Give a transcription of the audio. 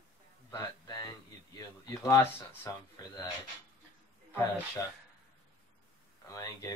But then you lost some for the parasha. I'm going to give.